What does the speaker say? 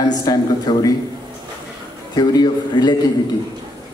आइन्स्टाइनको theory, theory of relativity.